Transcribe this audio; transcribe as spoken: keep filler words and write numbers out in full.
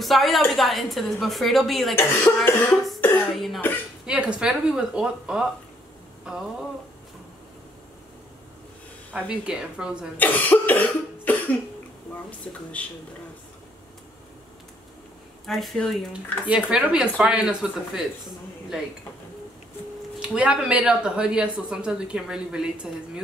Sorry that we got into this, but Fredo be like inspiring us to, you know. Yeah, cause Fredo be with all, oh, oh. I be getting frozen. Well, I'm sick of this shit, that ass. I feel you. Yeah, Fredo be inspiring us with the fits. Like, we haven't made it out the hood yet, so sometimes we can't really relate to his music.